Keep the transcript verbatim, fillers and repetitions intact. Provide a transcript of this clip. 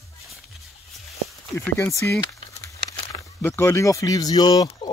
If you can see the curling of leaves here.